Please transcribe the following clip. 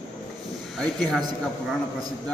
ಐತಿಹಾಸಿಕ ಪುರಾಣ ಪ್ರಸಿದ್ಧ.